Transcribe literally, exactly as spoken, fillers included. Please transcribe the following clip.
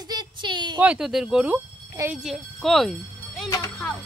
দিচ্ছি। কই তোদের গরু? এই যে। কই? এই নাও খাও।